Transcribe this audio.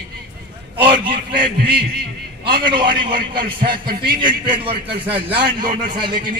और जितने भी आंगनवाड़ी वर्कर्स है, contingent paid workers है, लैंड ओनर्स है, लेकिन।